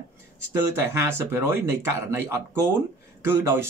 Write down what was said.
ស្ទើរតែ50%នៃករណីអត់កូនគឺដោយ